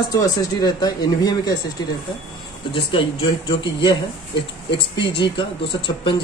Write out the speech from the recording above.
जो SSD रहता है NVMe का SSD रहता है, तो जिसका जो कि ये है XPG का 256 GB।